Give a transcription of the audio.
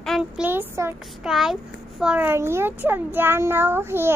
And please subscribe for our YouTube channel here.